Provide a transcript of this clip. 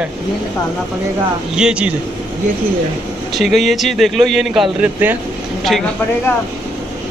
ये निकालना पड़ेगा। ये चीज़ है, ये चीज़ है, ठीक है, ये चीज़ देख लो, ये निकाल रहे हैं, ठीक है, पड़ेगा।